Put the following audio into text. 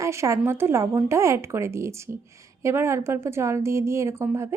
আর স্বাদ মতো লবণটাও অ্যাড করে দিয়েছি। এবার অল্প অল্প জল দিয়ে দিয়ে এরকমভাবে।